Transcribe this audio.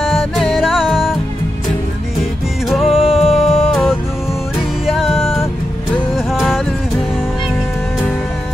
मेरा, जितनी भी हो दूरियां फिलहाल है।